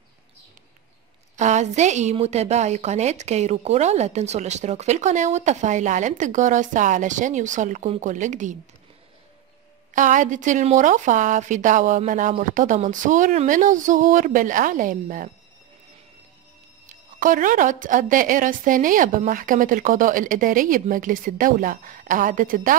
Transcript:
أعزائي متابعي قناة كايرو كورة، لا تنسوا الاشتراك في القناة وتفعيل علامة الجرس علشان يوصلكم كل جديد. إعادة المرافعة في دعوى منع مرتضى منصور من الظهور بالإعلام. قررت الدائرة الثانية بمحكمة القضاء الإداري بمجلس الدولة إعادة الدعوة.